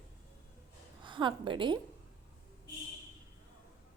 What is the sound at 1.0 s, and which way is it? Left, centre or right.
Speech, centre.